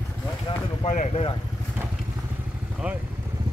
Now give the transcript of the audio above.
Đấy, đang tiếp tục quay này, đây này. Đấy.